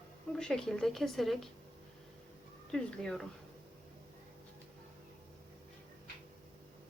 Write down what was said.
Bu şekilde keserek düzlüyorum.